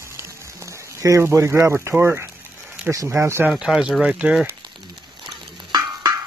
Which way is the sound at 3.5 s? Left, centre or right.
Centre.